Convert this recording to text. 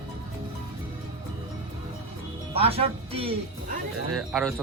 62। এই যে আরো।